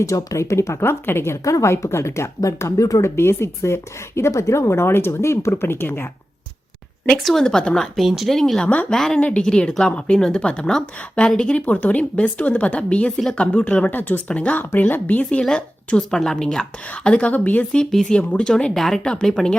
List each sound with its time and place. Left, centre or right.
0.0 s speech: left
3.2 s a woman's voice: left
7.2 s a woman's voice: centre
7.9 s speech: centre
8.7 s a woman's voice: centre
17.7 s a woman's voice: centre